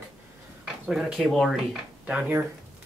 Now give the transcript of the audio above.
So I got a cable already down here.